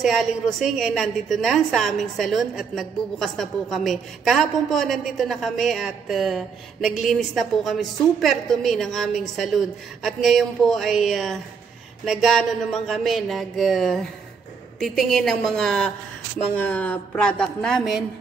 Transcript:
Si Aling Rosing ay nandito na sa aming salon at nagbubukas na po kami. Kahapon po nandito na kami at naglinis na po kami, super dumi ng aming salon. At ngayon po ay nagano naman kami, titingin ng mga product namin.